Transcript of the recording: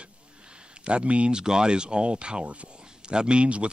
That means God is all-powerful. That means with